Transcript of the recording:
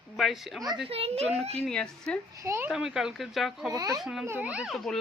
22 আমাদের জন্য কি নিয়ে আসছে। তো আমি কালকে যা খবরটা শুনলাম তোমাদের তো বললাম।